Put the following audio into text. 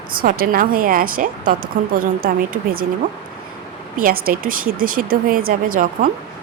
Saute না হয়ে আসে ততক্ষণ পর্যন্ত আমি একটু ভেজে নেব। পেঁয়াজটা একটু সিদ্ধ সিদ্ধ হয়ে যাবে যখন,